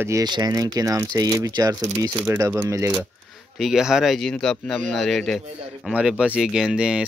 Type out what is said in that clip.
ये शाइनिंग के नाम से, ये भी 420 रुपये डब्बा मिलेगा, ठीक है। हर हाइजीन का अपना अपना रेट है। हमारे पास ये गेंदे हैं।